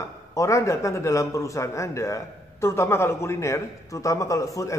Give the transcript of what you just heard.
Orang datang ke dalam perusahaan Anda, terutama kalau kuliner, terutama kalau food and